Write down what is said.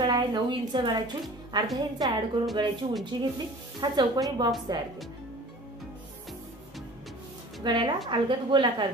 गळा आहे 9 इंच गळ्याची, अर्धा इंच ॲड करून गळ्याची उंची घेतली. हा चौकोनी बॉक्स तयार केला. गळ्याला अलगद गोलाकार.